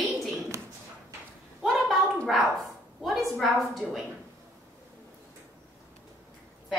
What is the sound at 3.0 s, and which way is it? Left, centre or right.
Speech, centre.